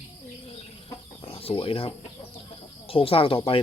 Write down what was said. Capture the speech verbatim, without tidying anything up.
สวยนะครับ โครงสร้างต่อไป